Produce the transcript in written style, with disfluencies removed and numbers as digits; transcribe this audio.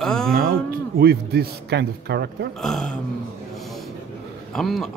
And now with this kind of character? I'm.